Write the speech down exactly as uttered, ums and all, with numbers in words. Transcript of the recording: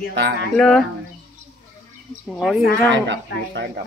ตา เลย อ๋อได้ยินข้าง ซ้ายดับหูซ้ายดับ